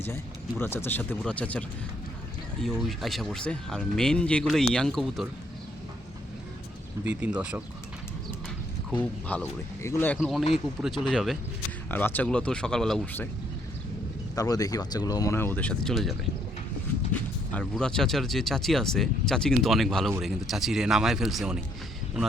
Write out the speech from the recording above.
যায় বুড়া চাচার সাথে বুড়া চাচার ইয়েও আইসা পড়ছে। আর মেন যেগুলো ইয়াং কবুতর 2-3 দশক খুব ভালো উড়ে, এগুলো এখন অনেক উপরে চলে যাবে। আর বাচ্চাগুলো তো সকালবেলা উঠছে, তারপরে দেখি বাচ্চাগুলো মনে হয় ওদের সাথে চলে যাবে। আর বুড়া চাচার যে চাচি আছে, চাচি কিন্তু অনেক ভালো উড়ে, কিন্তু চাচিরে নামায় ফেলছে উনি। ওনার।